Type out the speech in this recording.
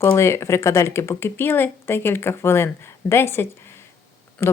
Коли фрикадельки покипіли декілька хвилин, 10,